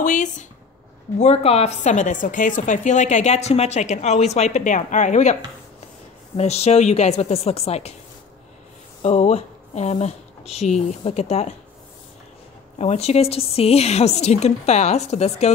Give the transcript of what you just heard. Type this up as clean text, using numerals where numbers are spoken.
Always work off some of this, okay? So if I feel like I got too much, I can always wipe it down. All right, here we go. I'm gonna show you guys what this looks like. OMG, look at that. I want you guys to see how stinking fast this goes.